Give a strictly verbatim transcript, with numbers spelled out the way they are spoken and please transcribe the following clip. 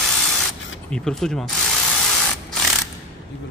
입으로 쏘지 마.